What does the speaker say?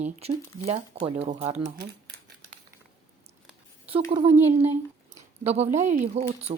Чуть для кольору гарного. Цукор ванільний. Добавляю його у цукор.